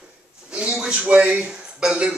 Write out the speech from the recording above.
Any which way but loose.